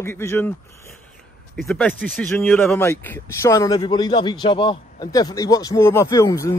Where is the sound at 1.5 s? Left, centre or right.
Centre.